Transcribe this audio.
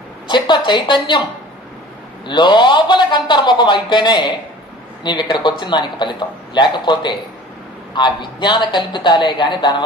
చిత్త చైతన్యం లోపలికి అంతర్ముఖం అయితేనే నీవు ఇక్కడికి వచ్చిన దానికి ఫలితం. లేకపోతే ఆ విజ్ఞాన కల్పితాలే కానీ దాని.